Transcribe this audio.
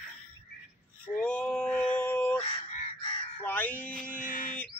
4, 5.